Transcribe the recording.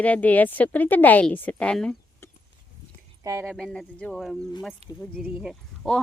રાધે. આ છોકરી તો ડાયલી છે તાને. કાયરા બેન તો જો મસ્તી હુજરી હે. ઓ.